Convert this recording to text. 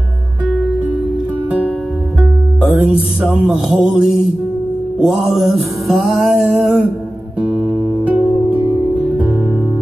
Or in some holy wall of fire.